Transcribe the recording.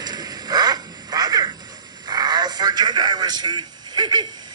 Huh? Mother? I'll forget I was he.